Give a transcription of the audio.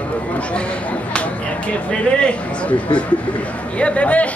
Yeah, kid, baby. Yeah, baby.